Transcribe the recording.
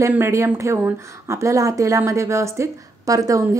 Flame medium ठेवून आपल्याला हा तेलामध्ये व्यवस्थित परतवून.